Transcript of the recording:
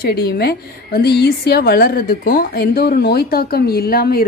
செடியுமே வந்து ஈஸியாக வளர்றதுக்கும் எந்த ஒரு நோய் தாக்கம் இல்லாமல்.